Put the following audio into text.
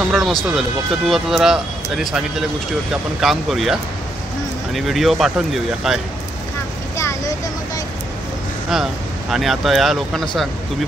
सम्राट मस्त झालं. फक्त तू आता जरा त्यांनी सांगितलेल्या गोष्टीवरती आपण काम करूया आणि व्हिडिओ पाठवून देऊया काय. हा, इथे आलोय तर मग काय. हां, आणि आता या लोकांना सांग तुम्ही.